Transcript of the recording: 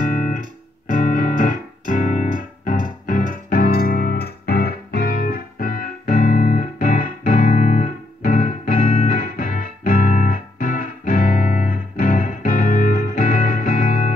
(no speech)